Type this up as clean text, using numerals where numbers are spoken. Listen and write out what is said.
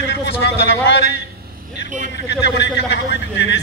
Irkoy subhanahu wa ta'ala ŋwaaray, Irkoy ma iri te borey kaŋ ga haggoy da jeeney.